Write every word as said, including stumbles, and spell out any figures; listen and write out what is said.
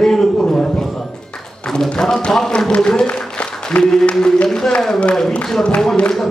ஒரு வரப்பிரசாதம். இந்த படம் பார்க்கும்போது இது எந்த வீச்சில் போவோம், எந்த.